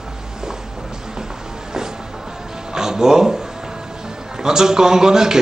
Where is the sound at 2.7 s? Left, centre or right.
Centre.